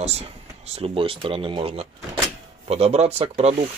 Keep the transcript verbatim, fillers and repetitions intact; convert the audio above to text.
С любой стороны можно подобраться к продукту.